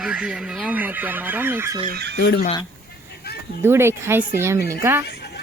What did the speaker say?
લીધી અને યામુ અત્યારમાં રમે છે ધૂળમાં. ધૂળે ખાય છે યામિની કા.